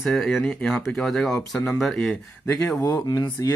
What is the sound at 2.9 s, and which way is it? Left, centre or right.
Speech, left.